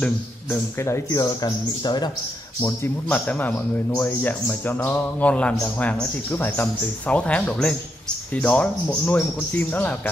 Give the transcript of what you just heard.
Đừng cái đấy chưa cần nghĩ tới đâu. Một chim hút mật đấy mà mọi người nuôi dạng mà cho nó ngon lành đàng hoàng ấy thì cứ phải tầm từ 6 tháng đổ lên. Thì đó, nuôi một con chim đó là cả.